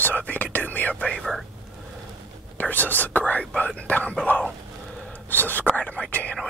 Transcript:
So if you could do me a favor, there's a subscribe button down below. Subscribe to my channel.